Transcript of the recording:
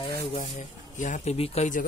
आया हुआ है। यहाँ पे भी कई जगह।